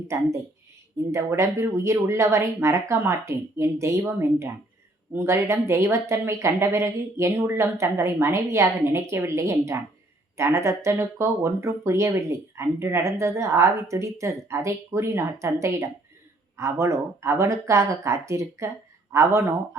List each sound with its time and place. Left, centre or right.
1.1 s speech: right